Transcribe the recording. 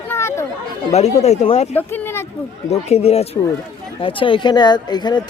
মাহাতো। বাড়ি কোথায় তোমার? দক্ষিণ দিনাজপুর। দক্ষিণ দিনাজপুর। আচ্ছা, এখানে এখানে।